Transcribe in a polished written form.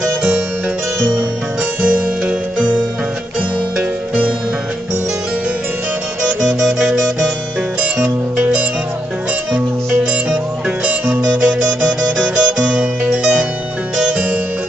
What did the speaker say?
(no speech)